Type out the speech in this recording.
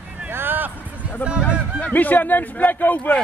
Ja, goed gezien. Misha, neem zijn plek over.